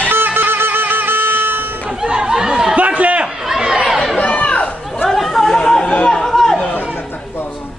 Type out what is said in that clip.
Va Claire.